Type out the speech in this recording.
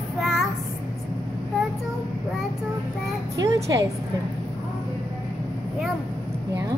Fast, little, little bit. કેવું છે ice cream? Yum. Yum.